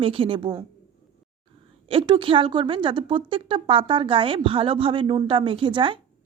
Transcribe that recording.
মেখে নেব। একটু খেয়াল করবেন যাতে প্রত্যেকটা পাতার গায়ে ভালোভাবে নুনটা মেখে যায়।